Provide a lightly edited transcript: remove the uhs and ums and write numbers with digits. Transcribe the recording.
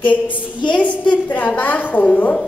Que si este trabajo, ¿no?,